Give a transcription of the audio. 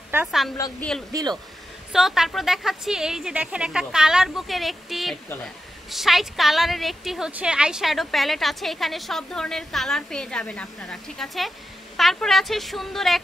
একটা সানব্লক দিয়ে দিল। সো তারপর দেখাচ্ছি, এই যে দেখেন একটা কালার বুকের একটি 60 কালারের একটি হচ্ছে eye shadow palette আছে, এখানে সব ধরনের কালার পেয়ে যাবেন আপনারা, ঠিক আছে। তারপরে আছে সুন্দর।